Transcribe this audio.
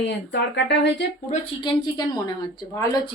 তড়কাটা হয়েছে পুরো chicken chicken মনে হচ্ছে, ভালো।